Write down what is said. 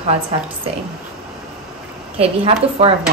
Cards have to say. Okay, we have the Four of